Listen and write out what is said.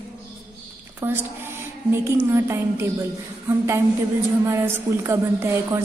First, making a time table. हम time table जो हमारा स्कूल का बनता है, कौन।